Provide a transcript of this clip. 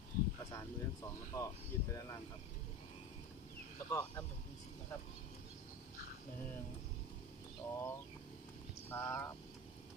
ประสานมือทั้งสองแล้วก็ยืดไปด้านล่างครับ แล้วก็นับ1 ถึง 10นะครับ หนึ่ง สอง สาม